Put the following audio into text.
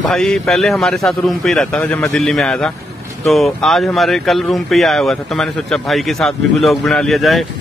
भाई पहले हमारे साथ रूम पे ही रहता था जब मैं दिल्ली में आया था, तो आज हमारे कल रूम पे ही आया हुआ था, तो मैंने सोचा भाई के साथ भी व्लॉग बना लिया जाए।